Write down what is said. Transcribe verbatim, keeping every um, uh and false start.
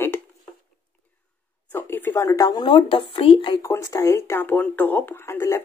So if you want to download the free icon style, tap on top and the left.